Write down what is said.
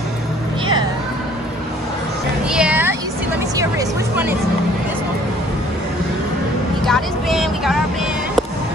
Yeah. Yeah, you see, let me see your wrist. Which one is it? This one? He got his band. We got our band.